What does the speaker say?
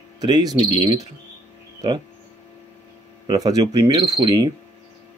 3 milímetros, tá? Para fazer o primeiro furinho.